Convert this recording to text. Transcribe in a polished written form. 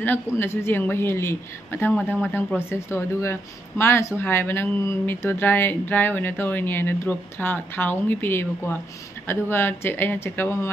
ꯐꯖꯅ ꯀꯨꯞꯅꯁꯨ ꯌꯦꯡꯕ ꯍꯦꯜꯂꯤ ꯃꯊꯪ ꯃꯊꯪ ꯃꯊꯪ ꯄ꯭ꯔꯣꯁꯦꯁꯇꯣ꯫ ꯑꯗꯨꯒ ꯃꯥꯅꯁꯨ ꯍꯥꯏꯌꯦꯕ, ꯅꯪ ꯃꯤꯠꯇꯣ ꯗ꯭ꯔꯥꯏ ꯑꯣꯏꯅ ꯇꯧꯔꯤꯅꯤ ꯍꯥꯏꯅ ꯗ꯭ꯔꯣꯞ ꯊꯥ 3ꯒꯤ ꯄꯤꯔꯛꯑꯦꯕꯀꯣ꯫ ꯑꯗꯨꯒ ꯑꯩꯅ ꯆꯦꯛꯑꯞ ꯑꯃ꯫